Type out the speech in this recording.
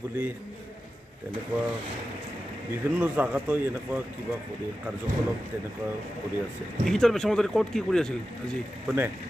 বুলি তেনেকুৱা বিভিন্ন জাগাতো এনেকুৱা কিবা কৰি কাৰ্যকলাপ তেনেকুৱা কৰি আছে। শীতল বসুমতাৰী ক'ত কি কৰি আছিল আজি? কোনে?